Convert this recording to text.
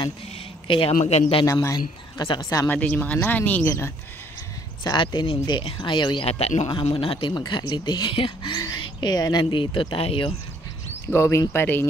Kaya maganda naman. Kasama din yung mga nani, gano'n. Sa atin hindi. Ayaw yata nung amo natin mag-holiday. Kaya nandito tayo. Going pa rin.